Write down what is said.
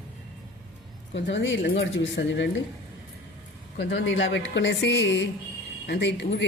కొంతమంది ఇంకోటి చూపిస్తాను చూడండి. కొంతమంది ఇలా పెట్టుకునేసి అంతే ఊరికి.